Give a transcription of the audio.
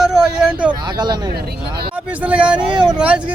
ఏంటో ఆఫీసులు కానీ రాజకీయ.